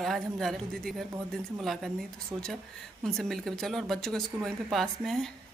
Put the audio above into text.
आज हम जा रहे हैं दीदी घर, बहुत दिन से मुलाकात नहीं, तो सोचा उनसे मिल के चलो। और बच्चों का स्कूल वहीं पे पास में है।